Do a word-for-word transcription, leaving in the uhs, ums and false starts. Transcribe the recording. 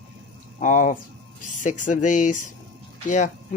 All six of these. Yeah.